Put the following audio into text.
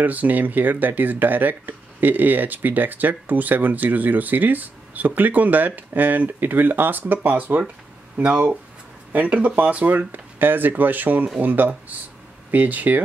Name here, that is Direct AAHP DeskJet 2700 series. So click on that and it will ask the password. Now enter the password as it was shown on the page here.